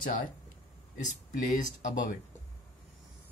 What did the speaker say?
Is placed above it.